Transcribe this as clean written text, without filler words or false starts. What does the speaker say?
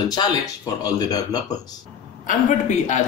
Challenge for all the developers. And Witbe, as